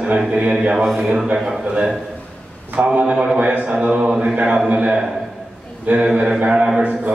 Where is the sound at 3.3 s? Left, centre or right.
Right.